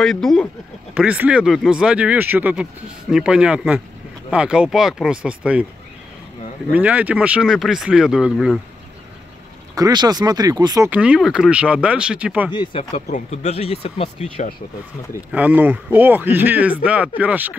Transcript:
Пойду, преследуют, но сзади, видишь, что-то тут непонятно. А, колпак просто стоит. Да. Меня эти машины преследуют, блин. Крыша, смотри, кусок Нивы крыша, а дальше типа... Весь автопром, тут даже есть от москвича что-то, вот смотри. А ну, ох, есть, да, от пирожка.